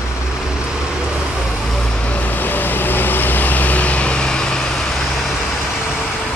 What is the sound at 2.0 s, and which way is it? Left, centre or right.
Vehicle, left.